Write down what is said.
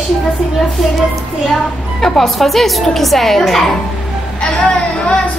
Você me ofereceu. Eu posso fazer se tu quiser, Helena. Eu não.